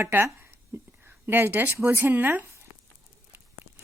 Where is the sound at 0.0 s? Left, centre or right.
Right.